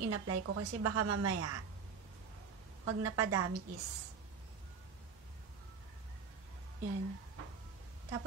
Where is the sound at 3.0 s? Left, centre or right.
Right.